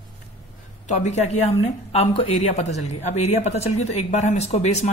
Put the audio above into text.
तो अभी क्या किया हमने, अब हमको एरिया पता चल गई। अब एरिया पता चल गई तो एक बार हम इसको बेस मान।